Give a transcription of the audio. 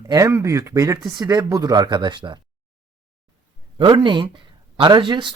En büyük belirtisi de budur arkadaşlar. Örneğin aracı